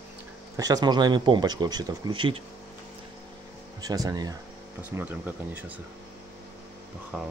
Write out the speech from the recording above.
А сейчас можно им и помпочку вообще-то включить. Сейчас они, посмотрим, как они сейчас их похавают.